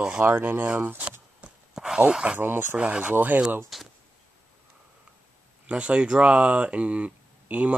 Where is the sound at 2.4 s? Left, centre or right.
Right.